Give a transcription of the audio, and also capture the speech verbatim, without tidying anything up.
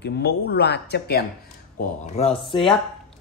Cái mẫu loa chép kèn của rờ xê ép.